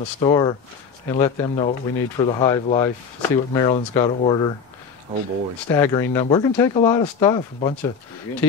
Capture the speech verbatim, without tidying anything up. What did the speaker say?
The store and let them know what we need for the HiveLife, see what Maryland's got to order. Oh boy. Staggering number. We're going to take a lot of stuff, a bunch of